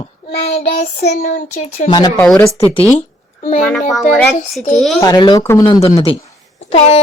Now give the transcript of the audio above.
మన పౌరస్థితి మన పౌరస్థితి పరలోకమునందున్నది.